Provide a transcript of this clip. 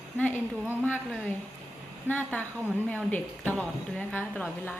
น่าเอ็นดูมากๆเลย หน้าตาเขาเหมือนแมวเด็กตลอดเลยนะคะ ตลอดเวลา